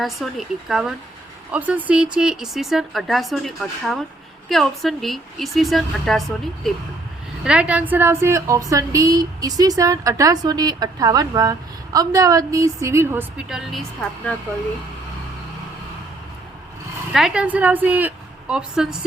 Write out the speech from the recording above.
1851, option C છે ઈસવીસન 1858 કે ઓપ્શન ડી ઈસવીસન 1853. રાઈટ આન્સર આવશે ઓપ્શન ડી, ઈસવીસન 1858માં અમદાવાદની સિવિલ હોસ્પિટલની સ્થાપના કરવી. રાઈટ આન્સર આવશે ઓપ્શન.